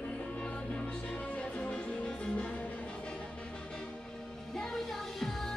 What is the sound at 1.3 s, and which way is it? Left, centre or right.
Music, left.